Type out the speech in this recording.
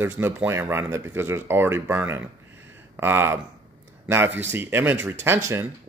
There's no point in running it because there's already burning. Now, if you see image retention,